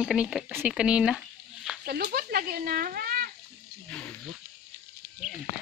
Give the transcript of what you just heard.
Kasi kanina. Sa lubot lagi na ha.